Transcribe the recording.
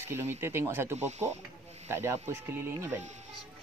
Km tengok satu pokok, tak ada apa sekelilingnya, balik.